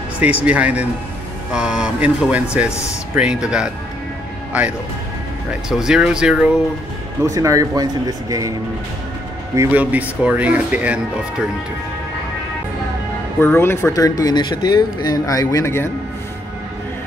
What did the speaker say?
Stays behind and influences praying to that idol. Right, so 0-0, no scenario points in this game. We will be scoring at the end of turn 2. We're rolling for turn 2 initiative, and I win again.